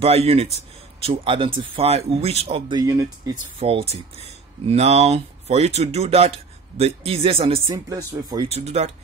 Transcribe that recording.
By unit to identify which of the unit is faulty. Now, for you to do that, the easiest and the simplest way for you to do that